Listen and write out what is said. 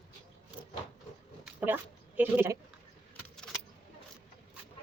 हे.